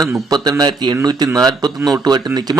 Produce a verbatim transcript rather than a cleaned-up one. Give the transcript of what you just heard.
മുപ്പത്തെണ്ണായിരത്തി എണ്ണൂറ്റി നാൽപ്പത്തൊന്ന് വോട്ടുമായിട്ട് നിൽക്കുമ്പോൾ.